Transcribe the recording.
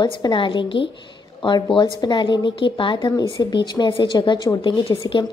Balls बना लेंगे और बॉल्स बना लेने के बाद हम इसे बीच में ऐसे जगह छोड़ देंगे जैसे कि हम।